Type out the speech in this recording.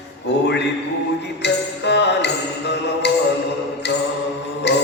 ಕೋಳಿ ಕೂಗಿ ತಕ್ಕ ನಂದನವನಕ.